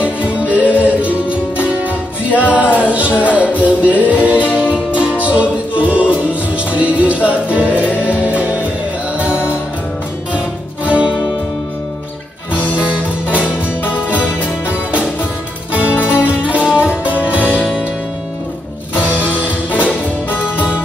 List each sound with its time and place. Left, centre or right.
0.2 s music: right
2.3 s music: right
9.3 s music: left
10.9 s music: right
12.7 s music: right
15.9 s music: left
16.3 s music: right